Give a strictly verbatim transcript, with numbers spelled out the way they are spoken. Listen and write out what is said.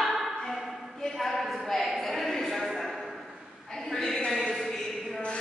And get out of his way, cuz I think I adjust that. I think Or do you think I need to speed?